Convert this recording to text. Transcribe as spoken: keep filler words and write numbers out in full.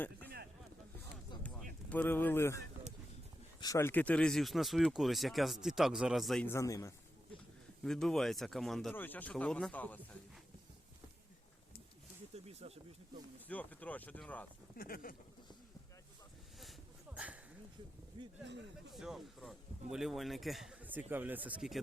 Перевели шальки терезів на свою користь, яка і так зараз за, за ними. Відбивається команда Петрович, а що там Холодна. осталося? Тільки тобі, Саша, більш нікому. Все, Петрович, один раз. Все, Петрович. Болівальники цікавляться, скільки.